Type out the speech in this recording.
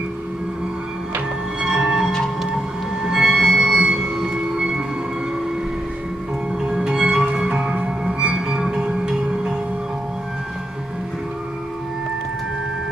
(no speech)